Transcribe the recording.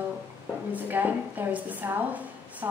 Once again, there is the south.